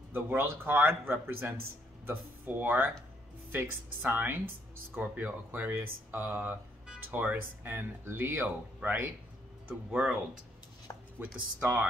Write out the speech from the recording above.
The World card represents the four fixed signs: Scorpio, Aquarius, Taurus, and Leo, right? The World with the star.